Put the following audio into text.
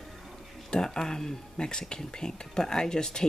The Mexican pink. But I just take